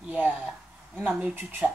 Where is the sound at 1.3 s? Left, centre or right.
Right.